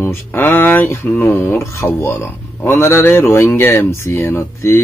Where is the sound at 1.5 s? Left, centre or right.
Left.